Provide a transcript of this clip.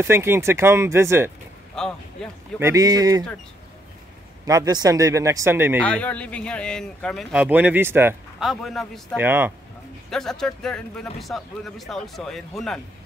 Thinking to come visit. Oh, yeah. You maybe can visit the church. Not this Sunday, but next Sunday maybe. You're living here in Carmen? Buena Vista. Ah, Buena Vista. Yeah. There's a church there in Buena Vista also in Hunan.